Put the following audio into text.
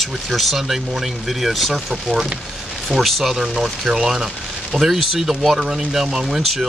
With your Sunday morning video surf report for Southern North Carolina. Well, there you see the water running down my windshield.